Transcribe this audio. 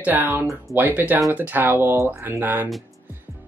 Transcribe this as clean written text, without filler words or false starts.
Down, wipe it down with a towel, and then